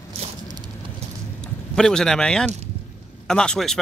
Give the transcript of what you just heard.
But it was an MAN, and that's what it